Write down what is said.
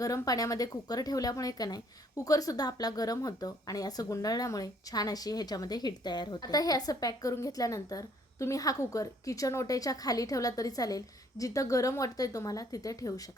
गरम पाण्यामध्ये कुकर ठेवल्यामुळे का नाही कुकरसुद्धा आपला गरम होतो आणि असं गुंडाळल्यामुळे छान अशी ह्याच्यामध्ये हीट तयार होते. आता हे असं पॅक करून घेतल्यानंतर तुम्ही हा कुकर किचन ओट्याच्या खाली ठेवला तरी चालेल, जिथं गरम वाटतंय तुम्हाला तिथे ठेवू शकता.